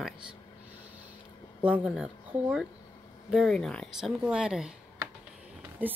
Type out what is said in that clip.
Nice. Long enough cord. Very nice. I'm glad this.